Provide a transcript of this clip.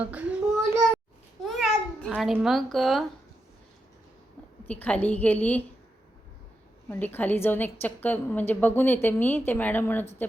आणि मग ती खाली गेली. म्हणजे खाली जाऊन एक चक्कर म्हणजे बघून येते मी. ते मॅडम म्हणत होते.